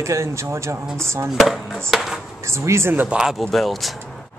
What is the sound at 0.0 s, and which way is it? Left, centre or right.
Speech, right.